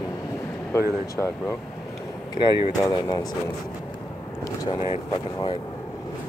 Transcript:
Go to their truck, bro. Get out of here with all that nonsense. I'm trying to hit fucking hard.